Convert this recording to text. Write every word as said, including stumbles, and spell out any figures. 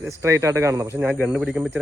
Straight ആയിട്ട് കാണുന്നത്. പക്ഷെ ഞാൻ ഗണ്ണ് പിടിക്കുമ്പോൾ ഇച്ചിരി.